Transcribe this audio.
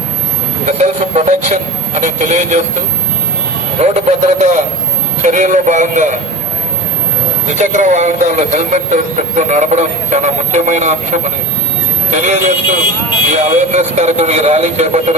Self protection అని తెలియజేస్తూ, road భద్రత చర్యల్లో భాగంగా ద్విచక్ర వాహనదారులు హెల్మెట్ పెట్టుకుని నడపడం చాలా ముఖ్యమైన అంశం అని తెలియజేస్తూ ఈ అవేర్నెస్ కార్యక్రమం, ఈ ర్యాలీ చేపట్టడం.